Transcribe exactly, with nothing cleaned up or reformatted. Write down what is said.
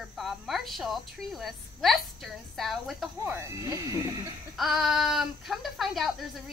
Bob Marshall treeless Western saddle with a horn. Um, come to find out, there's a